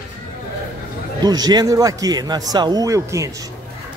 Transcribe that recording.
Do gênero aqui, na Saul Elkind.